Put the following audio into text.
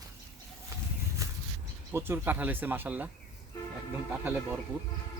প্রচুর কাঁঠাল হয়েছে মাশাল্লাহ, একদম কাঁঠালে ভরপুর।